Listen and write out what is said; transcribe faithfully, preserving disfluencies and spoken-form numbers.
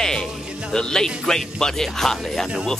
The late, great Buddy Holly. I knew a